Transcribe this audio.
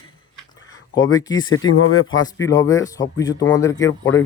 কবে কি সেটিং হবে, ফার্স্ট পিল হবে, সব কিছু তোমাদেরকে পরে।